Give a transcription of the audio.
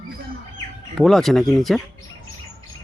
Pole আছে নাকি নিচে?